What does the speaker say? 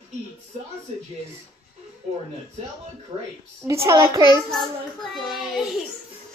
Eat sausages or Nutella crepes? Nutella crepes. Nutella crepes.